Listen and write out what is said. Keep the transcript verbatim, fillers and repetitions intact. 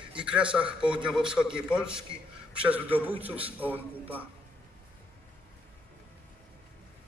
I Kresach południowo-wschodniej Polski przez ludobójców z O U N U P A.